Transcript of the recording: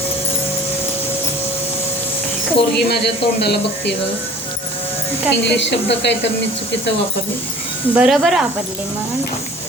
पोरगी माझ्या तोंडाला बघते बघ. इंग्लिश शब्द काय तर मी चुकीचं वापरले. बरोबर वापरले म्हणून.